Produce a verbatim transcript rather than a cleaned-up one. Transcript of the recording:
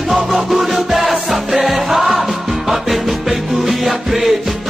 Novo orgulho dessa terra, bater no peito e acreditar.